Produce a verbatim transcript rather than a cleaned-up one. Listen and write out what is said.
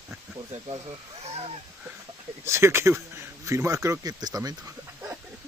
Por si acaso. Sí, hay que firmar, creo que testamento.